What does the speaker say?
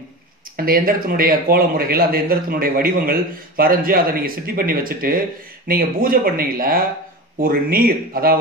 அந்த எந்திரத்தினுடைய கோல முறைகள், அந்த எந்திரத்தினுடைய வடிவங்கள் வரைஞ்சி அதை நீங்கள் சித்தி பண்ணி வச்சுட்டு நீங்கள் பூஜை பண்ணையில் ஒரு நீர், அதாவது.